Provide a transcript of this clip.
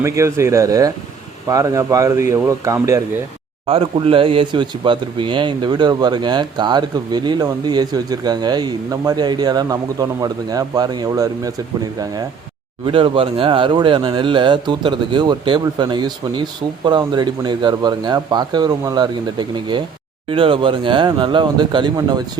சமைக்கவே செய்கிறாரு. பாருங்கள், பார்க்குறதுக்கு எவ்வளோ காமெடியாக இருக்குது. காருக்குள்ளே ஏசி வச்சு பார்த்துருப்பீங்க. இந்த வீடியோவில் பாருங்கள், காருக்கு வெளியில் வந்து ஏசி வச்சுருக்காங்க. இந்த மாதிரி ஐடியாலாம் நமக்கு தோண மாட்டுதுங்க. பாருங்கள், எவ்வளோ அருமையாக செட் பண்ணியிருக்காங்க. வீடியோவில் பாருங்கள், அறுவடையான நெல்லை தூத்துறதுக்கு ஒரு டேபிள் ஃபேனை யூஸ் பண்ணி சூப்பராக வந்து ரெடி பண்ணியிருக்காரு பாருங்கள். பார்க்கவே ரொம்ப நல்லா இருக்குது இந்த டெக்னிக்கு. வீடியோவில் பாருங்கள், நல்லா வந்து களிமண்ணை வச்சு.